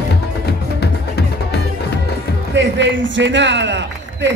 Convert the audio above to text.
Desde Ensenada.